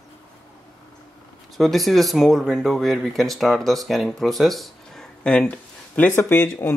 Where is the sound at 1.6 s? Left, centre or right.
Centre.